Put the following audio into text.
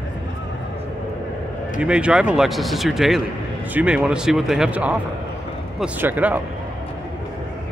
You may drive a Lexus as your daily, so you may want to see what they have to offer. Let's check it out.